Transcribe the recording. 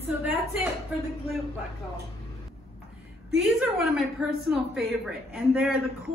So that's it for the glute buckle. These are one of my personal favorite, and they're the